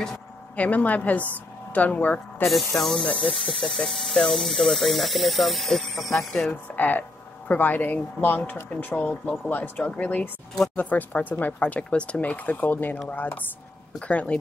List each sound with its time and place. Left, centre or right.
0.6 s speech: centre
2.8 s speech: centre
6.5 s speech: left